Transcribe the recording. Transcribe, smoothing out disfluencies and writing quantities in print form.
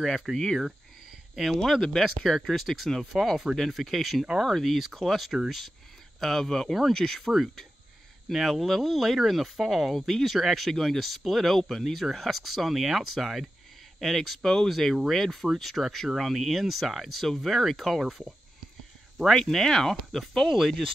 After year. And one of the best characteristics in the fall for identification are these clusters of orangish fruit. Now, a little later in the fall, these are actually going to split open. These are husks on the outside and expose a red fruit structure on the inside. So very colorful. Right now, the foliage is